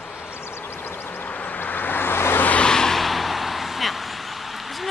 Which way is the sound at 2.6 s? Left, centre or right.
Centre.